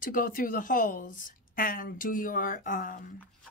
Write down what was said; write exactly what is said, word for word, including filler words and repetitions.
to go through the holes and do your um,